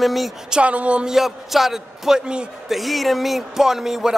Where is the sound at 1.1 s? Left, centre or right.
Centre.